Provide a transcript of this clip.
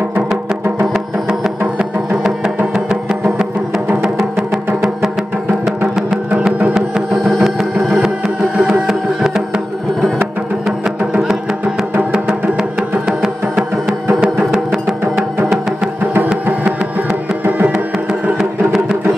(no speech)